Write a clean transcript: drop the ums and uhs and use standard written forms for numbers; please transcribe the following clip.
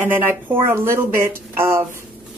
And then I pour a little bit of